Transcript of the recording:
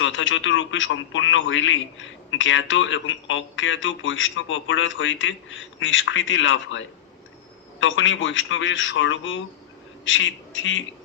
যথাযথরূপে সম্পন্ন হইলেই জ্ঞাত এবং অজ্ঞাত বৈষ্ণব অপরাধ হইতে নিষ্কৃতি লাভ হয়। তখনই বৈষ্ণবের সর্বসিদ্ধি।